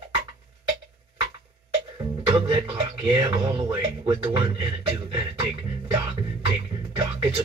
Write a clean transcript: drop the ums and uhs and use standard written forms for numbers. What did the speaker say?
Tug that clock, yeah, all the way, with the one and a two and a tick, tock, tick, tock. It's a